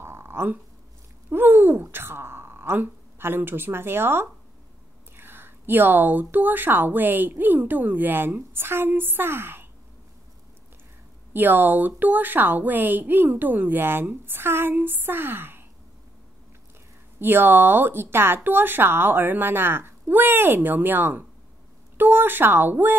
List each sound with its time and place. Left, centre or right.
0.0 s a sound: right
1.3 s a woman's voice: right
11.3 s a woman's voice: right
17.2 s a woman's voice: right